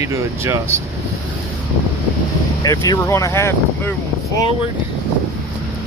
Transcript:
To adjust. If you were going to have to move them forward,